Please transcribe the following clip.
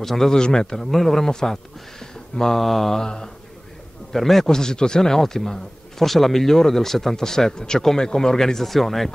Ci hanno detto di smettere, noi l'avremmo fatto, ma per me questa situazione è ottima, forse la migliore del 77, cioè come organizzazione, ecco.